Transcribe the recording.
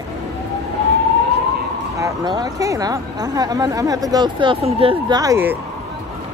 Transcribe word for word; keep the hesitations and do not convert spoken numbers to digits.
I, no, I can't. I, I, I'm gonna, I'm gonna have to go sell some Just Diet.